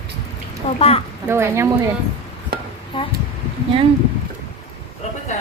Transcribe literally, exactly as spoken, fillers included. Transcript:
โอป้า โดยยังบ่เห็น ฮะ ยัง เราไป